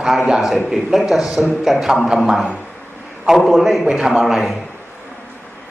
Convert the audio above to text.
ค้ายาเสพติดแล้วจะซื้อจะทำทำไม เอาตัวเลขไปทำอะไร